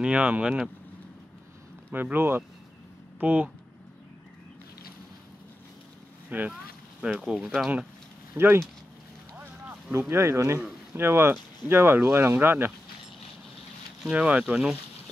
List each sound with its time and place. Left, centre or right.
0.0 s speech: centre
1.9 s speech: right
6.3 s speech: right; by 7.7 s centre
8.4 s speech: right
9.4 s a sound: right
9.9 s speech: right
14.1 s speech: centre